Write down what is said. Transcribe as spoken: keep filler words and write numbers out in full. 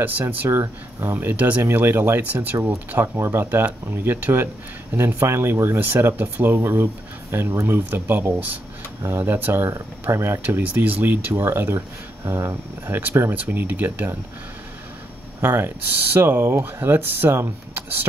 Sensor. Um, it does emulate a light sensor. We'll talk more about that when we get to it. And then finally, we're gonna set up the flow loop and remove the bubbles. Uh, that's our primary activities. These lead to our other uh, experiments we need to get done. All right, so let's um, start.